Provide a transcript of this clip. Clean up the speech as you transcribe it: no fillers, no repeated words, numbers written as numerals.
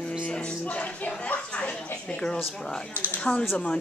And the girls brought tons of